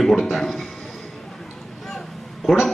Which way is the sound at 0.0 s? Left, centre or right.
Centre.